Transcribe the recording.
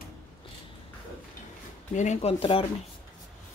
Viene a encontrarme.